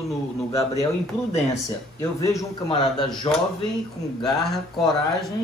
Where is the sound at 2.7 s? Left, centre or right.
Centre.